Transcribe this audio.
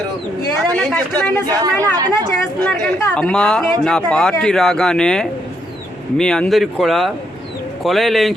ఏదైనా కష్టమైన సుఖమైన అతనే చేస్తున్నారు కనుక అమ్మ, నా పార్టీ రాగానే మీ అందరికి కూడా కొలైలేని.